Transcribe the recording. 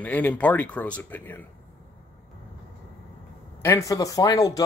And in PartyCrow's opinion. And for the final